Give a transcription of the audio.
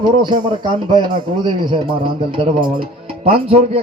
ભરોસે અમારા કાનભાઈ એના કુળદેવી છે, મારા આંદલ દડવા વાળી 500 રૂપિયા.